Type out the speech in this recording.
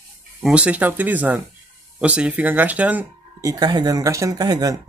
você está utilizando. Ou seja, fica gastando e carregando, gastando e carregando.